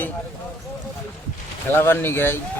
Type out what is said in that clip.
খেলাবার নিগাই।